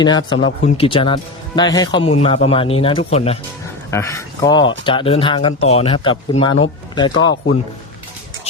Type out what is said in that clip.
นะครับสำหรับคุณกิจนัทได้ให้ข้อมูลมาประมาณนี้นะทุกคนนะ อ่ะก็จะเดินทางกันต่อนะครับกับคุณมานพและก็คุณ